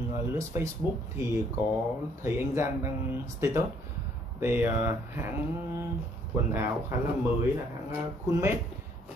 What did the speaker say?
Lướt Facebook thì có thấy anh Giang đăng status về hãng quần áo khá là mới là hãng Coolmate.